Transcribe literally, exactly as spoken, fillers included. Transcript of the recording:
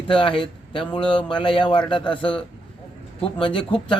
इथं आहेत. त्यामुळं मला या वार्डात असं खूप म्हणजे खूप चांगलं.